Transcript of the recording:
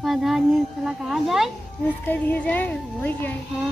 प्रधान जी चला कहा जाए, यूज कर दिया जाए, हो ही जाए। हाँ।